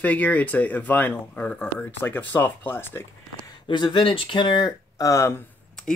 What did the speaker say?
Figure. It's a vinyl, or it's like a soft plastic. There's a vintage Kenner.